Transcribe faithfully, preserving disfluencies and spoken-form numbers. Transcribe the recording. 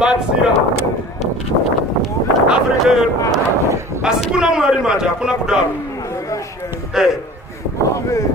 Batsira Afrika yedu, asi kuna Mwari manje hakuna kudaro. Eh.